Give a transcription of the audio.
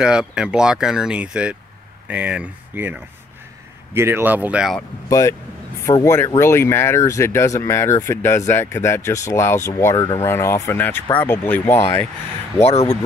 Up and block underneath it and, you know, get it leveled out. But for what it really matters, it doesn't matter if it does that, because that just allows the water to run off, and that's probably why water would